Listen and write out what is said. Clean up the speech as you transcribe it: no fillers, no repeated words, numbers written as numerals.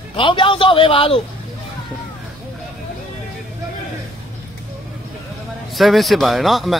ခေါင်းပြောင်းဆော့ပေးပါလို့ 7 6ပါတယ်နော်အမ။